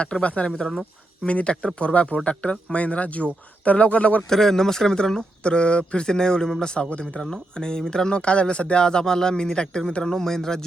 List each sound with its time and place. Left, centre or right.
0.0 s speech: left
4.3 s a man's voice: centre
5.4 s speech: left
6.9 s speech: left
7.2 s a man's voice: centre